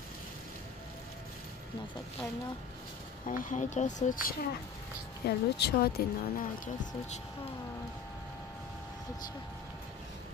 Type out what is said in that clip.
Nó sẽ tay nó hay hay cho số cha giờ lúc cho thì nó là cho số cha.